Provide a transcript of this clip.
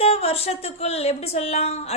வருஷத்துக்குள் எப்படி சொல்லலாம்?